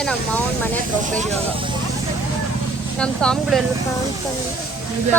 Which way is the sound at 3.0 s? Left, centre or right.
Centre.